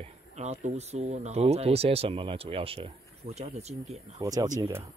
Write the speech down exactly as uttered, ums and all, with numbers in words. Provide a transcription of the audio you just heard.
然后读书，然后读读些什么呢？主要是佛教的经典，佛教经典。